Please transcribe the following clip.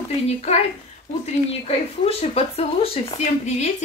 Утренний кайф, утренние кайфуши, поцелуши. Всем приветик.